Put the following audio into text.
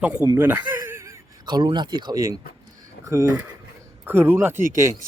ต้องคุมด้วยนะ เขารู้หน้าที่เขาเอง คือรู้หน้าที่เก่ง